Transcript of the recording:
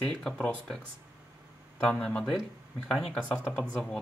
Seiko Prospex. Данная модель – механика с автоподзавода.